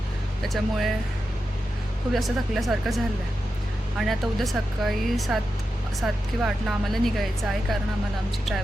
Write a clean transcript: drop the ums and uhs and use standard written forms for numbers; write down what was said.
त्याच्यामुळे खूप जास्त थकल्यासारखं झालं आहे. आणि आता उद्या सकाळी 7 किंवा 8ला आम्हाला निघायचं आहे, कारण आम्हाला आमची ट्रॅव्हल.